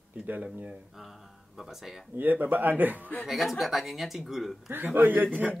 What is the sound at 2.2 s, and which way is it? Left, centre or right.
Speech, right.